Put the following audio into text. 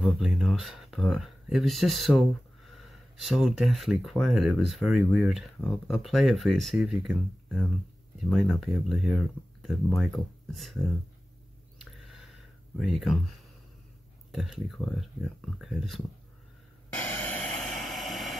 Probably not, but it was just so deathly quiet. It was very weird. I'll play it for you, see if you can. You might not be able to hear the Michael. It's where are you going? Deathly quiet. Yeah, okay, this one.